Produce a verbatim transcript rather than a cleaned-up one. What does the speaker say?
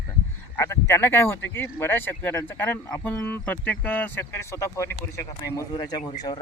आता त्यांना काय होतं की बऱ्याच शेतकऱ्यांचं, कारण आपण प्रत्येक शेतकरी स्वतः फवारणी करू शकत नाही, मजुराच्या भरोश्यावर.